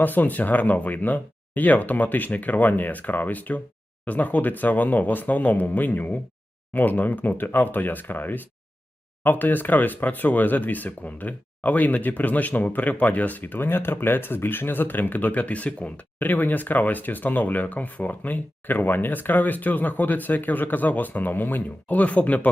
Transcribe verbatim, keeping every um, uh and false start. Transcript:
На сонці гарно видно, є автоматичне керування яскравістю, знаходиться воно в основному меню, можна вимкнути автояскравість. Автояскравість спрацьовує за дві секунди, але іноді при значному перепаді освітлення трапляється збільшення затримки до п'яти секунд. Рівень яскравості встановлює комфортний, керування яскравістю знаходиться, як я вже казав, в основному меню. Коли ФОБ не.